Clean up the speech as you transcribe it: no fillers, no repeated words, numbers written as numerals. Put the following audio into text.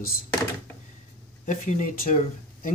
If you need to